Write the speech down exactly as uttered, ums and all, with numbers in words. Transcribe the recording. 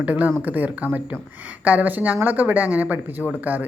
നമുക്ക് തീർക്കാൻ പറ്റും. കരവശം ഞങ്ങളൊക്കെ ഇവിടെ അങ്ങനെ പഠിപ്പിച്ചു കൊടുക്കാറ്.